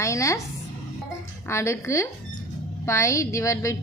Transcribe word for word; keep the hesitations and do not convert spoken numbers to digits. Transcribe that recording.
Minus அடுக்கு by divide by.